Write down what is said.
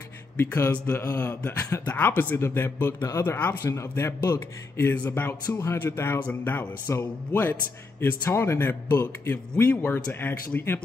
Because the opposite of that book, the other option of that book is about $200,000. So what is taught in that book, if we were to actually implement